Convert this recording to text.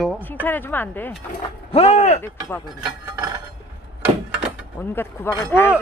칭찬해주면 안 돼. 구박을 해야 돼, 구박을. 그냥. 온갖 구박을 다.